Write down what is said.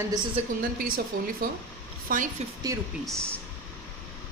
And this is a kundan piece of only for 550 rupees.